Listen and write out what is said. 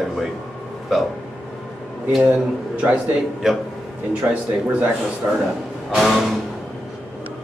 Heavyweight belt. In Tri-State? Yep. In Tri-State, where's that going to start at?